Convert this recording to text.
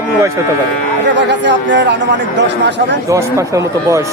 কেমন বয়স হতে পারে? এটা বয়স আছে আপনার আনুমানিক 10 মাস হবে। 10 মাসের মতো বয়স।